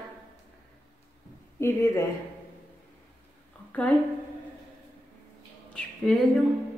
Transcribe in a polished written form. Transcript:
E bidé. Ok? Espelho.